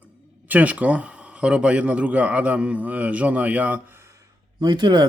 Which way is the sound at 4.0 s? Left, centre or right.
Right.